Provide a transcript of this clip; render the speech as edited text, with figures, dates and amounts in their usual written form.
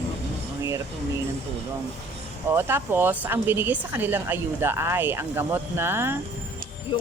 Ang hirap humingi ng tulong. Oo, tapos, ang binigay sa kanilang ayuda ay ang gamot na Yung